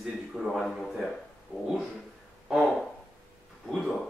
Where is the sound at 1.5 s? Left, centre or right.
Centre.